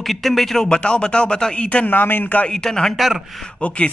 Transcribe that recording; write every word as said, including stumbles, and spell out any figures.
कितने में बेच रहे हो? बताओ बताओ बताओ। ईथन नाम है इनका, ईथन हंटर। ओके।